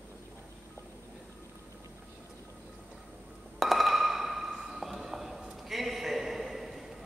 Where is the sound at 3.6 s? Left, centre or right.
Centre.